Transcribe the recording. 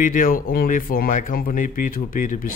Video only for my company B2B.